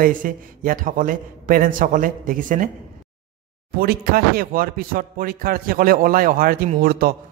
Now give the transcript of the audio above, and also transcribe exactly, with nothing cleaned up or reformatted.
আহিছে ইয়াত সকলে, পেৰেণ্টছসকলে, দেখিছেনে? পৰীক্ষা শেষ হোৱাৰ পিছত পৰীক্ষাৰ্থীসকলে ওলাই অহাৰ এটি মুহূৰ্ত।